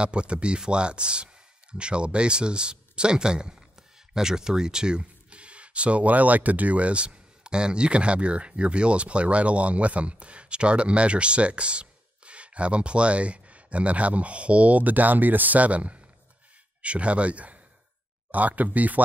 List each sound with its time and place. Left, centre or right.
0.0 s speech: right